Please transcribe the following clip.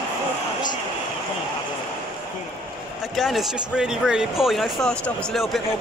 Again, it's just really, really poor. You know, first up was a little bit more